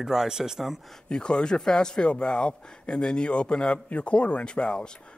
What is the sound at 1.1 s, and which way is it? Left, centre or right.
Speech, left.